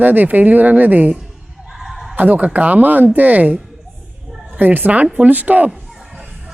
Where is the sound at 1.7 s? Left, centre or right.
Centre.